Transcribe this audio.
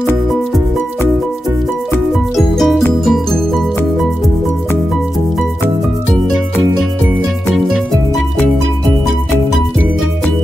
(no speech)